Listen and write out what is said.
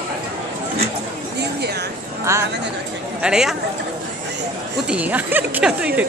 啊，来啊，有甜啊，徛对。